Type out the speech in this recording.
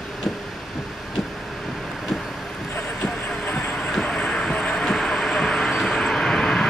(no speech)